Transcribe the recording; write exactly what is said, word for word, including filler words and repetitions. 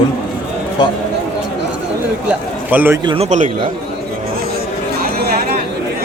ப- பல் வைக்கல, இன்னும் பல் வைக்கல.